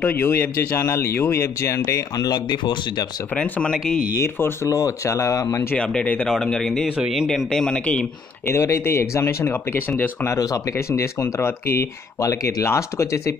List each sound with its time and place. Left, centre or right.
0.0 s speech: left
2.1 s speech: left
3.3 s speech: centre
4.2 s speech: left
4.6 s speech: left
5.8 s speech: centre
7.0 s speech: centre
7.3 s speech: centre
8.5 s speech: left
10.3 s speech: left